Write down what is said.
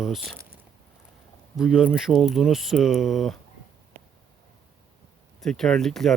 Bu görmüş olduğunuz tekerlekli.